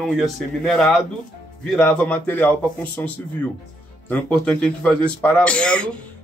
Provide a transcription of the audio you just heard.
Não ia ser minerado, virava material para a construção civil. Então é importante a gente fazer esse paralelo.